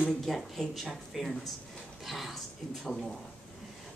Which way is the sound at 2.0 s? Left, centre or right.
Centre.